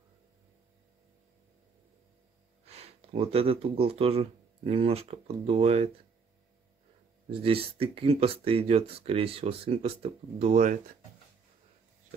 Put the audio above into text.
Вот этот угол тоже немножко поддувает. Здесь стык импоста идет, скорее всего, с импоста поддувает.